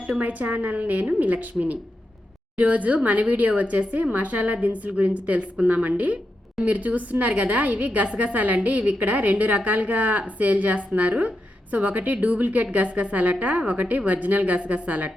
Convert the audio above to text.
To my channel. నేను మీ లక్ష్మిని. ఈరోజు మన వీడియో వచ్చేసి మసాలా దినుసుల గురించి తెలుసుకుందామండి. మీరు చూస్తున్నారు కదా, ఇవి గసగసాలండి. ఇవి ఇక్కడ రెండు రకాలుగా సేల్ చేస్తున్నారు. సో ఒకటి డూప్లికేట్ గసగసాలట, ఒకటి ఒరిజినల్ గసగసాలట.